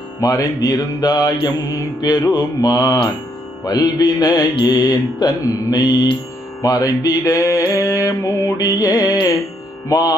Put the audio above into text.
மறைந்திருந்தாயம் பெருமான் வல்வினையேன் தன்னை மறைந்திட மூடியே.